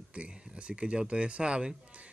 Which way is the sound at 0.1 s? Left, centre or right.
Right.